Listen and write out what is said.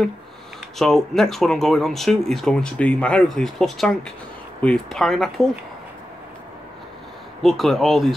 So next one I'm going on to is going to be my Herakles Plus tank with pineapple. Luckily all these